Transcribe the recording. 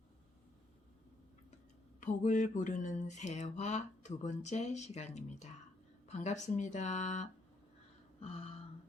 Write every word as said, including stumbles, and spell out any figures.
복을 부르는 세화 두 번째 시간입니다. 반갑습니다. 아,